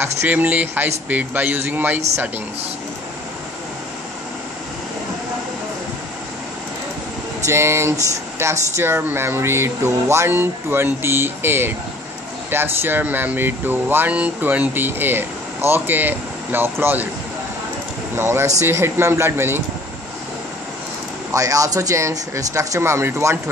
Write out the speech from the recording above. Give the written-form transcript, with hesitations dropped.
Extremely high speed by using my settings. Change texture memory to 128. Texture memory to 128. Okay, now close it. Now let's see Hitman Blood Money. I also changed its texture memory to 120.